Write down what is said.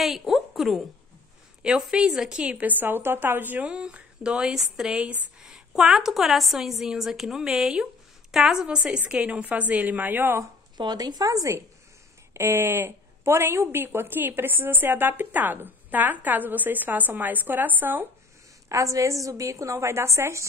O cru. Eu fiz aqui, pessoal, o total de 1, 2, 3, 4 coraçõezinhos aqui no meio. Caso vocês queiram fazer ele maior, podem fazer. Porém, o bico aqui precisa ser adaptado, tá? Caso vocês façam mais coração, às vezes o bico não vai dar certinho.